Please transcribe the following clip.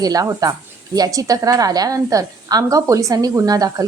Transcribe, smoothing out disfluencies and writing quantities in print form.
गेला होता. याची तक्रार आल्यानंतर आमगाव पोलिसांनी गुन्हा दाखल.